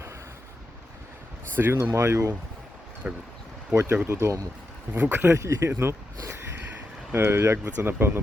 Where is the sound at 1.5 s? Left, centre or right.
Right.